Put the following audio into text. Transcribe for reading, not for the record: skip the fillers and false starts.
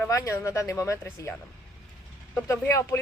На даний момент росіянам. Тобто в геополітичному